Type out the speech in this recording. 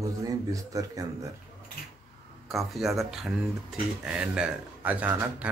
घुस गई बिस्तर के अंदर। काफ़ी ज़्यादा ठंड थी एंड अचानक ठंड।